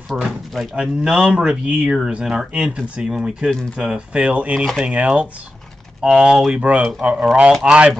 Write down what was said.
For like a number of years in our infancy when we couldn't fill anything else, all we broke, or all I